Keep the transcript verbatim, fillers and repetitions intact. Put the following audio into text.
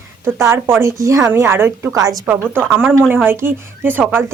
তো তারপরে গিয়ে আমি আরও একটু কাজ পাবো। তো আমার মনে হয় কি যে সকাল।